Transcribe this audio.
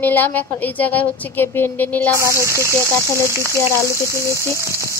নিলাম। এখন এই জায়গায় হচ্ছে গিয়ে ভেন্ডি নিলাম, আর হচ্ছে গিয়ে কাঁঠালের বিচি আর আলু কেটে নিয়েছি।